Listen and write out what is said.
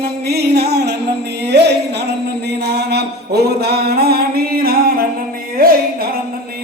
நன்னி நானே நானே நானாம் ஓ தானே நானே நானே.